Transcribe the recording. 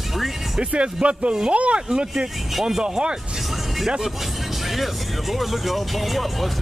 Read. It says, but the Lord looketh on the hearts. That's yes, the Lord looketh upon what? What's